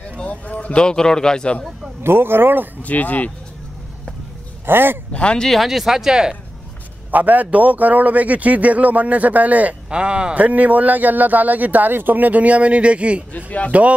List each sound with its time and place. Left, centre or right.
0.2 s a sound: left
0.8 s a man's voice: centre
2.0 s speech: right
2.8 s speech: left
4.6 s speech: right
5.1 s speech: left
5.5 s speech: centre
7.1 s a man's voice: right
9.8 s a man's voice: centre